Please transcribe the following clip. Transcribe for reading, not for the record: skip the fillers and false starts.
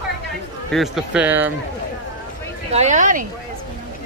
Here's the fam. Diane.